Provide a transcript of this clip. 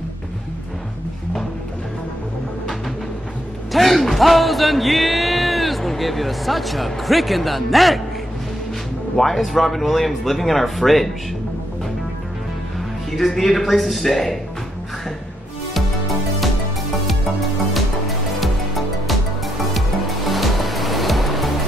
10,000 years will give you such a crick in the neck. Why is Robin Williams living in our fridge? He just needed a place to stay.